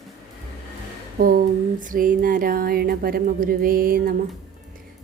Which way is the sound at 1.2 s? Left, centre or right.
Right.